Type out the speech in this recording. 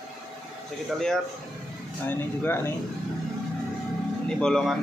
Bisa kita lihat. Nah, ini juga nih. Ini bolongan.